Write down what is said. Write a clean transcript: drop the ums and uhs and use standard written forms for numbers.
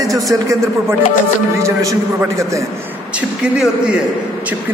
जो सेल के अंदर प्रॉपर्टी होता है उसे हम रीजनरेशन की प्रॉपर्टी कहते हैं। छिपकली होती है, छिपकली।